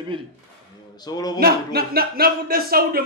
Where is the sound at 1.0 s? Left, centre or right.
Centre.